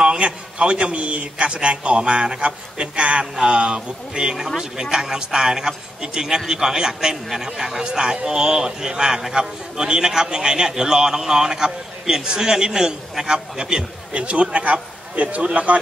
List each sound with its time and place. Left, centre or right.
0.0 s a man's voice: right
4.6 s a man's voice: centre
14.1 s a man's voice: right